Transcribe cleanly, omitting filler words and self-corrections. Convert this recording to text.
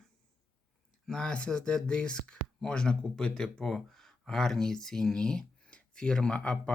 На SSD диск можна купити по гарній ціні. Фірма.